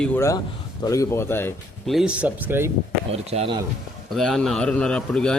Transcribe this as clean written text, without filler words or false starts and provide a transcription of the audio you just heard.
కూడా తొలగిపోతాయి. Please subscribe our channel. ఉదయాన్నే 6:30 అప్పుడు కానీ.